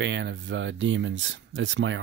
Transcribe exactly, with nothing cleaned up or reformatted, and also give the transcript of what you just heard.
Fan of uh, demons. That's my